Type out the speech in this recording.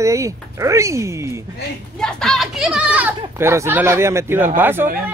De ahí. ¡Ay! ¡Ya estaba aquí, va! Pero si no la había metido al vaso.